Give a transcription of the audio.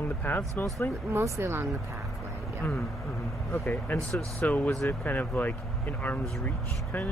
The paths mostly? Mostly along the pathway, yeah. Mm-hmm. Okay, and so was it kind of like in arm's reach kind